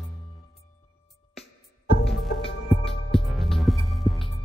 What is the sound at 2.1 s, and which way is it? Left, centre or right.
Music, centre.